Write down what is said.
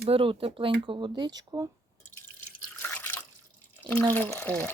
Беру тепленьку водичку і наливаю. О,